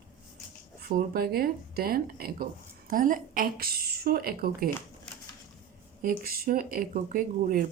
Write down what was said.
4 ভাগের 10 একক। তাহলে 100 এককে গুড়ের।